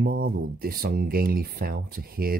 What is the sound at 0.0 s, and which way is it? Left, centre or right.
Speech, right.